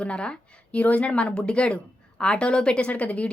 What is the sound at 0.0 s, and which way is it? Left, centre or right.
Speech, left.